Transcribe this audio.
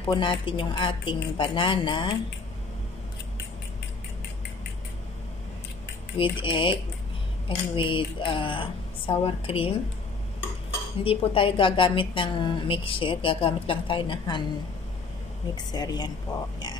Po natin yung ating banana with egg and with sour cream. Hindi po tayo gagamit ng mixer, gagamit lang tayo ng hand mixer. Yan po. Yan.